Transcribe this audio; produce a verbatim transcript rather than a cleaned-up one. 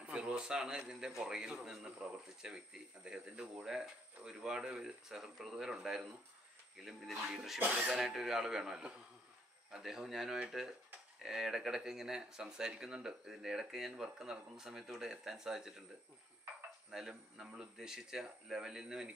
ഫിറോസാണ് ഇതിന്റെ പുറകിൽ നിന്ന് പ്രവർത്തിച്ച വ്യക്തി. അദ്ദേഹത്തിന്റെ കൂടെ ഒരുപാട് സഹപ്രവർത്തകരുണ്ടായിരുന്നു. എങ്കിലും ഇതിൽ ലീഡർഷിപ്പ് എടുക്കാനായിട്ട് ഒരാൾ വേണമല്ലോ. അദ്ദേഹവും ഞാനുമായിട്ട് ഇടയ്ക്കിടയ്ക്ക് ഇങ്ങനെ സംസാരിക്കുന്നുണ്ട്. ഇതിന്റെ ഇടയ്ക്ക് ഞാൻ വർക്ക് നടക്കുന്ന സമയത്ത് ഇവിടെ എത്താൻ സാധിച്ചിട്ടുണ്ട്. എന്നാലും നമ്മൾ ഉദ്ദേശിച്ച ലെവലിൽ നിന്നും എനിക്ക്.